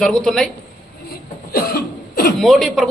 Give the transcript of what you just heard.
జరుగుతున్నాయి. మోడీ ప్రభుత్వం.